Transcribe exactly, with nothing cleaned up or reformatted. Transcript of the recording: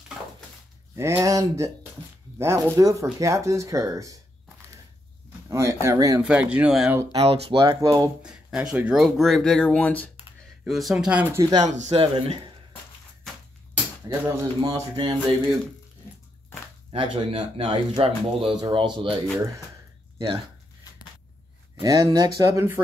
And that will do it for Captain's Curse. Oh, yeah, random fact, you know Alex Blackwell actually drove Gravedigger once? It was sometime in two thousand seven. I guess that was his Monster Jam debut. Actually, no, no, he was driving Bulldozer also that year. Yeah. And next up in free.